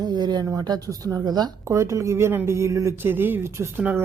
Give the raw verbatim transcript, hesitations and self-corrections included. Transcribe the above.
Area అనమాట. చూస్తున్నారు కదా, కువైట్లకి ఇవేనండి ఇల్లులు ఇచ్చేది. ఇవి చూస్తున్నారు.